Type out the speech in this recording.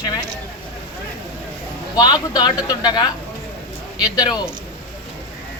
వాగు దాటుతుండగా ఇద్దరు.